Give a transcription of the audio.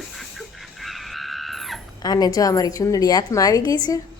આને જો અમારી ચુંદડી હાથમાં આવી ગઈ છે.